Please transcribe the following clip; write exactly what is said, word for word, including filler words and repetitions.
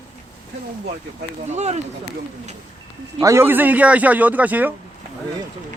누가 말해줬어? 아, 여기서 얘기하셔야지 어디 가세요? 아니에요.